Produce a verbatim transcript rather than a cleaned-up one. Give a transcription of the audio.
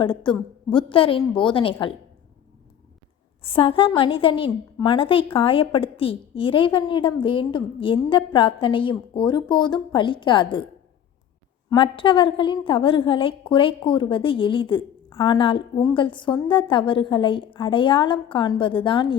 படுத்தும் புத்தரின் போதனைகள். சக மனிதனின் மனதை காயப்படுத்தி இறைவனிடம் வேண்டும் எந்த பிரார்த்தனையும் ஒருபோதும் பலிக்காது. மற்றவர்களின் தவறுகளை குறை கூறுவது எளிது. ஆனால் உங்கள் சொந்த தவறுகளை அடையாளம் காண்பதுதான்.